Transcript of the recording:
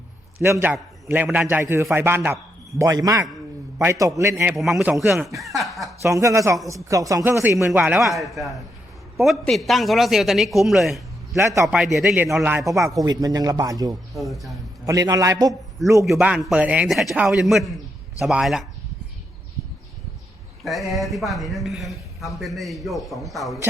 เริ่มจากแรงบันดาลใจคือไฟบ้านดับบ่อยมาก ไฟตกเล่นแอร์ผมพังไปสองเครื่องอะ สองเครื่องก็40,000กว่าแล้วอะ ใช่ใช่ เพราะว่าติดตั้งโซลาร์เซลล์ตอนนี้คุ้มเลย และต่อไปเดี๋ยวได้เรียนออนไลน์เพราะว่าโควิดมันยังระบาดอยู่ เออใช่ใช่ พอเรียนออนไลน์ปุ๊บลูกอยู่บ้านเปิดแอร์แต่เช้ายันมืดสบายละ แต่แอร์ที่บ้านนี่ยังทำเป็นไอ้โยกสองเต่าอยู่